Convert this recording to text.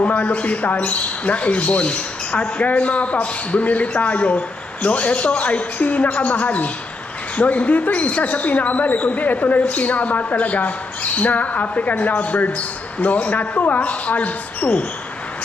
Malupitan na ibon. At ngayon mga paps, bumili tayo, no, ito ay pinakamahal. No, hindi ito isa sa pinakamahal, eh, kundi ito na yung pinakamahal talaga na African lovebirds, no, na 2 Alps 2.